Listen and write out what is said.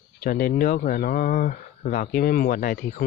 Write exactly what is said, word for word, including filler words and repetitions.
Cho nên nước là nó vào cái mùa này thì không.